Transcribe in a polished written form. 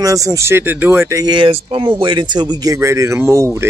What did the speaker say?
Us some shit to do at the ass, but I'm gonna wait until we get ready to move.